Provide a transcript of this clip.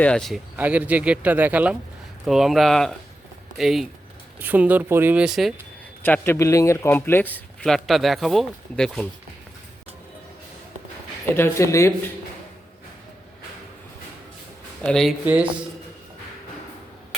আছে। আগের যে গেটটা দেখালাম, তো আমরা এই সুন্দর পরিবেশে চারটে বিল্ডিংয়ের কমপ্লেক্স ফ্ল্যাটটা দেখাবো, দেখুন। এটা হচ্ছে লিফট আর এই প্লেস।